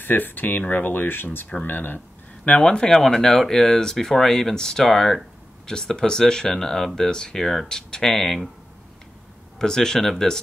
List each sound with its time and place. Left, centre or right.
0.0 s speech: left
2.4 s speech: left; by 8.5 s centre
9.6 s speech: centre